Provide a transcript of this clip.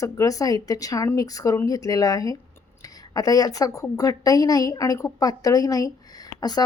सगळं साहित्य छान मिक्स करून घेतलेलं आहे. आता याचा खूप घट्टही नाही आणि खूप पातळही नाही असा.